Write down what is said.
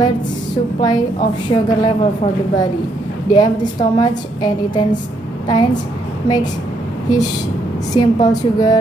Large supply of sugar level for the body. The empty stomach and intestines makes his simple sugar.